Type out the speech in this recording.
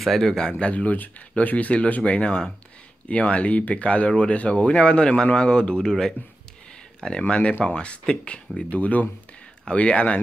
Side we gone. That's Lush, we see Lush going now. You know, leave Picardo Road so, but we never know the man want go do, right? And the man there on a stick, the doo. I really.